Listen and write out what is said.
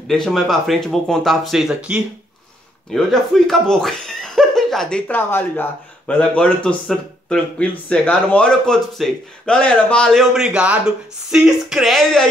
Deixa mais pra frente, eu vou contar pra vocês aqui. Eu já fui caboclo. Já dei trabalho já. Mas agora eu tô tranquilo, sossegado. Uma hora eu conto pra vocês. Galera, valeu, obrigado. Se inscreve aí.